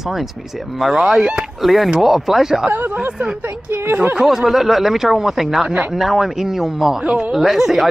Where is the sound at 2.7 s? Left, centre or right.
Right.